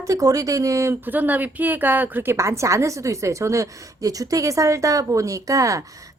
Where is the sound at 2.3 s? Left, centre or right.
Right.